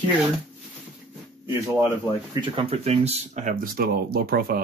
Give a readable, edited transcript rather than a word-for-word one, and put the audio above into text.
Here is a lot of like creature comfort things. I have this little low profile